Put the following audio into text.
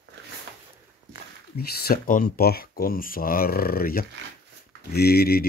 Missä on Pahkon sarja?